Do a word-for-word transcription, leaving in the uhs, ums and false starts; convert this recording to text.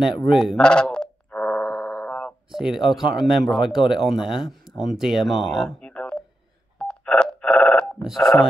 Net Room. See, if, I can't remember if I got it on there, on D M R. Let's try.